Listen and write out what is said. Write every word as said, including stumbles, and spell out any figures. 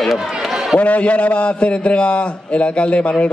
Bueno, y ahora va a hacer entrega el alcalde Manuel.